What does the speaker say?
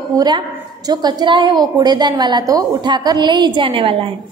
पूरा जो कचरा है वो कूड़ेदान वाला तो उठाकर ले ही जाने वाला है।